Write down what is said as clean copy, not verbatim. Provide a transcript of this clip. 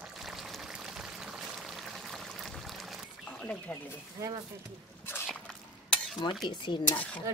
ᱚᱸᱰᱮ ᱯᱷᱮᱰ ᱞᱮᱜᱮ᱾ ᱦᱮᱸ, ᱢᱟ ᱯᱷᱮᱰ ᱢᱮ᱾ ᱢᱚᱡᱽ ᱜᱮ ᱤᱥᱤᱱ ᱮᱱᱟ᱾